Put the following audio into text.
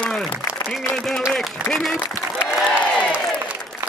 England Alex, hip hip.